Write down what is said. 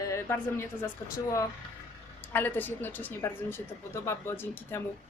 Bardzo mnie to zaskoczyło, ale też jednocześnie bardzo mi się to podoba, bo dzięki temu